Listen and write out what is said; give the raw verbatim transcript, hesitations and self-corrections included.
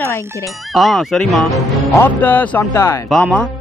வாங்கிக்கிறேன். ஆ சரிம்மா. After some time. வாமா.